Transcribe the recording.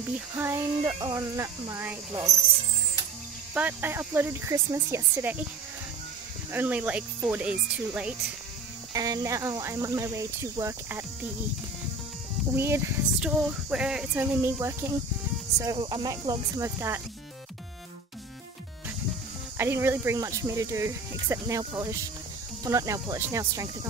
Behind on my vlogs, but I uploaded Christmas yesterday, only like 4 days too late, and now I'm on my way to work at the weird store where it's only me working, so I might vlog some of that. I didn't really bring much for me to do except nail polish. Well, not nail polish, nail strengthener.